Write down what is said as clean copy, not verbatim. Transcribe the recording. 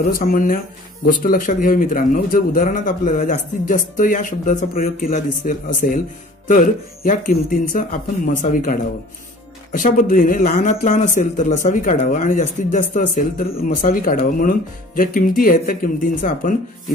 सर्वसामान्य गोष्ट लक्षात घ्यावी मित्रांनो, जर उदाहरणात आपल्याला जास्तीत जास्त या शब्दाचा प्रयोग केला दिसेल असेल तर या किमतींचं आपण मसावी काढावं. अशा पद्धतीने लहानात लहान असेल तर लसावी काढावं आणि जास्तीत जास्त असेल तर मसावी काढावं. म्हणून ज्या किमती आहेत त्या किमतींचा आपण